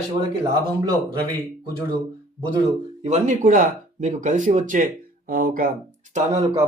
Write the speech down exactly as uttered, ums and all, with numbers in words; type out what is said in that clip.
వాళ్ళకి లాభంలో రవి, కుజుడు, బుధుడు ఇవన్నీ కూడా మీకు కలిసి వచ్చే ఒక స్థానాలు.